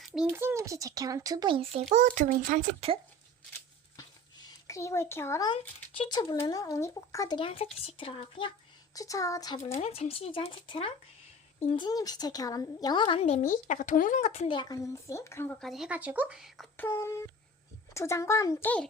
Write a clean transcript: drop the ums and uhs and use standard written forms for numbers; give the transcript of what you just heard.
민지님 씨 제 결혼 두부 인스이고 두부 인스 한 세트. 그리고 이렇게 이런 출처 모르는 옹이 포카들이 한 세트씩 들어가고요. 출처 잘 모르는 잼 시리즈 한 세트랑 민지님 씨 제 결혼 영화관 내미 약간 동선 같은데 약간 인스인 그런 것까지 해가지고 쿠폰 두 장과 함께.